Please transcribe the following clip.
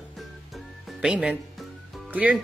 Payment. Clear and